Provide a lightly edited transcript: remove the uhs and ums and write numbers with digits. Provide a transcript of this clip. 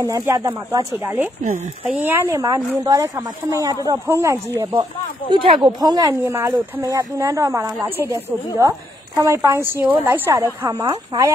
နန်းပြသက်မှာသွားချိတ်တာလေ။ဘယင်ကနေမှမြင်သွားတဲ့ခါမှာထမင်းရတော်တော်ဖုံးကန်ကြီးရပေါ့။သူ့ထက်ကိုဖုံးကန်မြင်ပါလို့ထမင်းရသူနန်းတော်မှာလာချိတ်တယ်ဆိုပြီးတော့ထမိန်ပိုင်ရှင်ကိုလိုက်ရှာတဲ့ခါမှာ900